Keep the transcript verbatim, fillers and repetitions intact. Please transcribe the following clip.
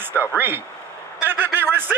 Stuff. Read. If it be received.